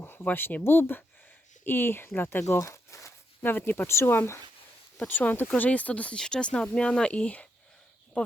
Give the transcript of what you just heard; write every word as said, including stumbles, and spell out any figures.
Właśnie bób i dlatego nawet nie patrzyłam. Patrzyłam tylko, że jest to dosyć wczesna odmiana i